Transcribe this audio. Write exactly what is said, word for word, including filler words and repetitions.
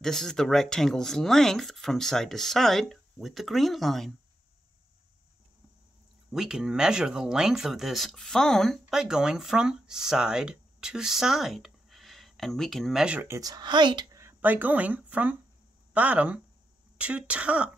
This is the rectangle's length from side to side with the green line. We can measure the length of this phone by going from side to side. And we can measure its height by going from bottom to top.